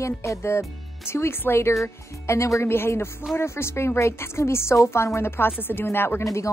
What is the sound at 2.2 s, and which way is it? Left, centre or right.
Speech, left.